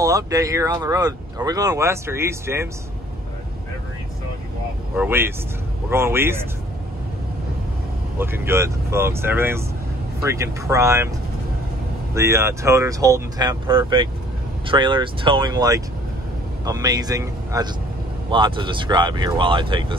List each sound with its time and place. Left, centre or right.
0.0 s speech: centre
4.9 s speech: centre
8.2 s speech: centre
12.1 s speech: centre